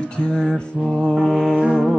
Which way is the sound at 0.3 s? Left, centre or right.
Centre.